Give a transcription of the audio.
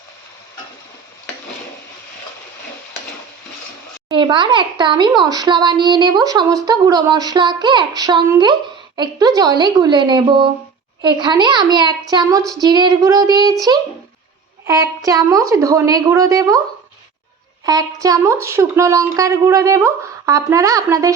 এবার একটা আমি মশলা বানিয়ে নেব। সমস্ত গুঁড়ো মশলাকে একসঙ্গে একটু জলে গুলে নেব। এখানে আমি 1 চামচ জিরের গুঁড়ো দিয়েছি, 1 চামচ ধনে গুঁড়ো দেব, 1 চামচ শুকনো লঙ্কার গুঁড়ো দেব। আপনারা আপনাদের